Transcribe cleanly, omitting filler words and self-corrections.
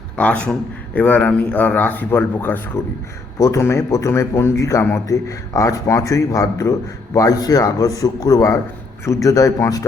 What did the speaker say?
আসুন এবার আমি রাশিফল প্রকাশ করি। প্রথমে পঞ্জিকা মতে আজ 5ই ভাদ্র 22শে আগস্ট শুক্রবার, সূর্যোদয় 5টা।